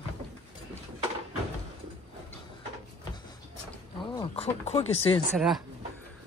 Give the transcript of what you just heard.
ཨོ་ཁོ་གི་བཟོས་ཡིན་ས་ར།